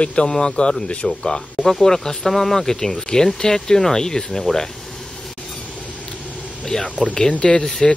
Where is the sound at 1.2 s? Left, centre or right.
Left.